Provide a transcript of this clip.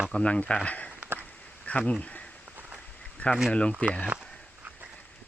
เรากำลังจะ ข้ามเนินลงเตี่ยครับ